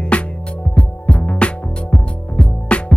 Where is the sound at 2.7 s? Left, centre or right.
Left.